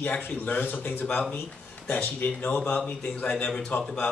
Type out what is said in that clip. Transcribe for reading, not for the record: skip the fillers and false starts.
Actually learned some things about me that she didn't know about me, things I never talked about.